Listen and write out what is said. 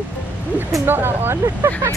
Not that one.